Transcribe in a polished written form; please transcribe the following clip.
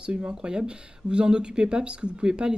Absolument incroyable. Vous en occupez pas puisque vous pouvez pas les